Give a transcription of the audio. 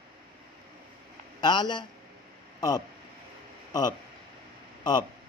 أعلى up up up.